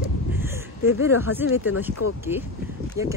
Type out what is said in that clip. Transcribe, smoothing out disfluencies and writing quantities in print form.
レベル初めての飛行機やけ。